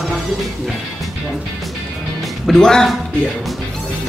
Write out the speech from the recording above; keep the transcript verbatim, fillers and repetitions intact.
Berdua? Iya.